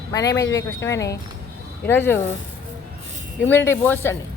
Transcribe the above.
My name is V Krishnaveni. ఈరోజు immunity Boost అండి.